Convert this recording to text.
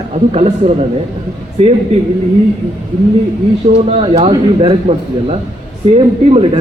ಅದು ಕಲರ್ಸ್ ಕನ್ನಡನೇ, same team. ಇಲ್ಲಿ ಈ ಶೋನ ಯಾವ ಟೀಮ್ ಡೈರೆಕ್ಟ್ ಮಾಡ್ತಿದೆಯಲ್ಲ, ಸೇಮ್ ಟೀಮಲ್ಲಿ.